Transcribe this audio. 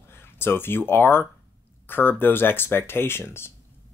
So if you are, curb those expectations.